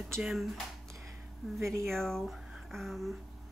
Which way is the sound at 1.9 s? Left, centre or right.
Centre.